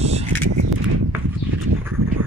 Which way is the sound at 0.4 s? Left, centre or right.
Right.